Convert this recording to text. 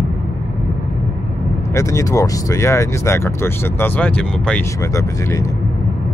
Это не творчество. Я не знаю, как точно это назвать, и мы поищем это определение.